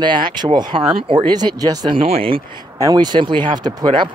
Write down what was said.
Actual harm, or is it just annoying and we simply have to put up